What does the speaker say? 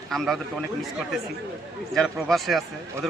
আমরা ওদেরকে অনেক মিস করতেছি। যারা প্রবাসে আছে ওদের।